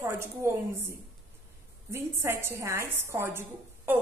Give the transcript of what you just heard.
Código 11. R$ 27, código